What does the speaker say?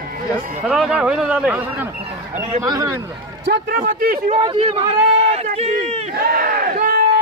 सरळ काय होईना झाले. छत्रपती शिवाजी महाराज की जय.